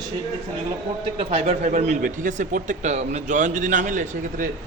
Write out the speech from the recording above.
Shade দেখছেন, এগুলো প্রত্যেকটা ফাইবার ফাইবার মিলবে, ঠিক আছে? প্রত্যেকটা মানে জয়েন যদি না মিলে সেক্ষেত্রে।